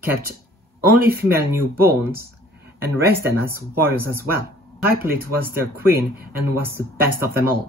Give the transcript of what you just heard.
Kept only female newborns and raised them as warriors as well. Hyppolite was their queen and was the best of them all.